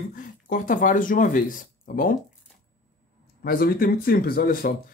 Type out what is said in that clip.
Corta vários de uma vez, tá bom? Mas é um item muito simples, olha só.